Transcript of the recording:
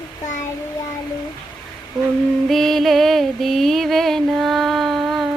కార్యాలు. ఉందిలే దీవెనా.